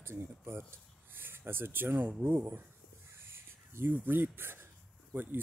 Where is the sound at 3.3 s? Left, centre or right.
Right.